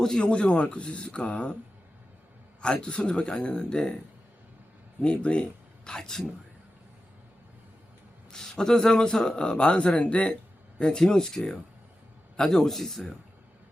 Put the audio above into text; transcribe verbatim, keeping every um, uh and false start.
어떻게 영구절망할 수 있을까? 아직도 손주밖에 안 했는데 이미 이분이 다친 거예요. 어떤 사람은 마흔 살인데 그냥 제명시켜요. 나중에 올 수 있어요.